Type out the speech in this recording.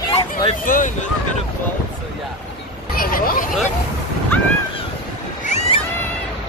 My phone is gonna fall, so yeah. Look.